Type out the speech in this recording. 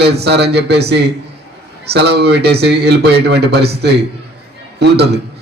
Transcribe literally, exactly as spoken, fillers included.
లేదు సార్ అని చెప్పేసి సెలవు పెట్టేసి వెళ్ళిపోయేటువంటి పరిస్థితి ఉంటుంది.